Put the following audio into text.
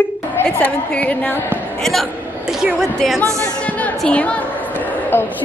It's 7th period now, and I'm here with dance team. Oh,